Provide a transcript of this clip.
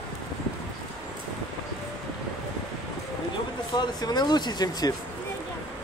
Ви любите сладості, вони лучше, ніж чипси.